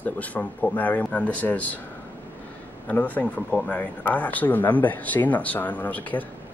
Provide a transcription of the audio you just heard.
That was from Portmeirion, and this is another thing from Portmeirion. I actually remember seeing that sign when I was a kid.